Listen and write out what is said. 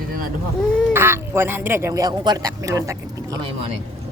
Na duha. Ah, 100 ang akong kwarta pilon ta kay pili. Kamay mo ani.